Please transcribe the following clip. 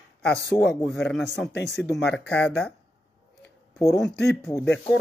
A sua governação tem sido marcada por um tipo de